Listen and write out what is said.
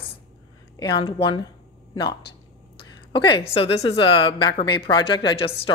And one knot. Okay, so this is a macrame project I just